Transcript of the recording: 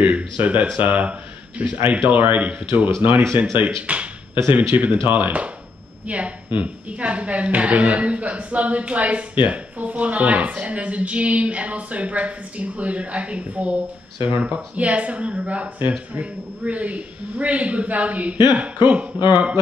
So that's $8.80 for two of us, 90 cents each. That's even cheaper than Thailand. Yeah, you can't do better than that. And then we've got this lovely place for 4 nights, and there's a gym and also breakfast included, I think, for $700? Yeah, $700. Yeah, something really, really good value. Yeah, cool. All right.